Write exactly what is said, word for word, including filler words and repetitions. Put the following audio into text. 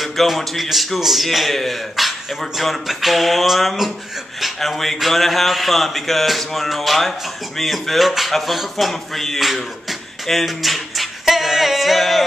We're going to your school, yeah. And we're gonna perform, and we're gonna have fun because you wanna know why? Me and Phil have fun performing for you. And that's how.